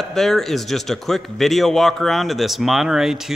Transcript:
There is just a quick video walk around of this Monterey